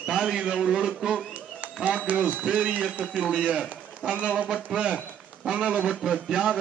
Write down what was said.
ஸ்டாலின் அவர்களுக்கும் காங்கிரஸ் பேரியக்கத்தினுடைய தன்னலமற்ற தியாக.